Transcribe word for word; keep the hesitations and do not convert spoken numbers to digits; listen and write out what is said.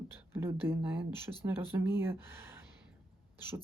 Людина. Я щось не розумію, що.